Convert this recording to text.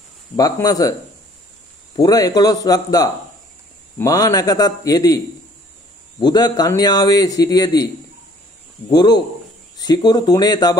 බක්මස පුර 11 වක්දා මා නැකතත් යෙදී බුධ කන්‍යාවේ සිටියේදී ගුරු සිකුරු තුනේ තබා.